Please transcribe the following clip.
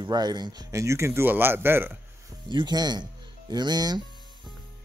Writing, and you can do a lot better. You can. You know what I mean?